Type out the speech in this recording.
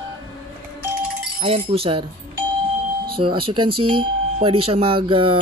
Ayan po, sir. So as you can see, pwede siya mag